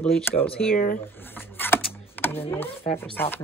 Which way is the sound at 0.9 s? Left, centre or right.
Centre.